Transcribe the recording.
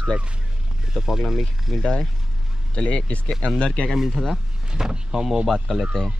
Plate तो fog lamp भी मिलता है। चलिए इसके अंदर क्या क्या मिलता था हम वो बात कर लेते हैं।